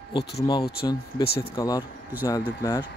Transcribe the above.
Oturmaq üçün besetkalar düzəldiblər.